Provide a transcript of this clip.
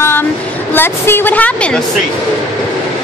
Let's see what happens. Let's see.